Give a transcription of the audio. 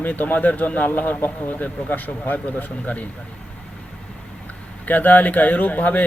তোমাদের জন্য আল্লাহর পক্ষ হতে প্রকাশ্য ভয় প্রদর্শনকারী। কাযালিকা এরূপভাবে।